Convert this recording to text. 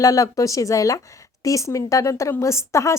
लागतो शिजायला. 30 मिनिटानंतर मस्त हा.